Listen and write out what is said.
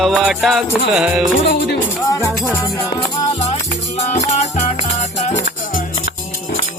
वाटा कुठं आहे हो?